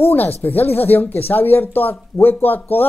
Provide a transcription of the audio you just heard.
Una especialización que se ha abierto a hueco a.